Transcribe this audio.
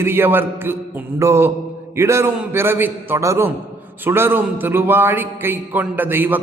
மீறியவர்க்கு உண்டோ இடரும் பிறவி தொடரும் சுடரும் திருவாழி கை கொண்ட தெய்வ.